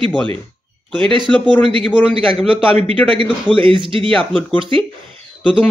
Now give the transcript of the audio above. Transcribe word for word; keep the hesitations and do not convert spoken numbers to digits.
বলে। তো এটাই ছিল পৌরনীতি কি পৌরনীতি কাকে বলে। তো আমি ভিডিওটা কিন্তু ফুল এইচডি দিয়ে আপলোড করছি। তো তোমরা।